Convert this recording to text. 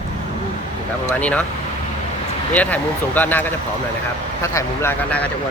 นี่ครับประมาณนี้เนาะ นี่ถ้าถ่ายมุมสูงก็หน้าก็จะผอมหน่อยนะครับ ถ้าถ่ายมุมล่างก็หน้าก็จะอ้วน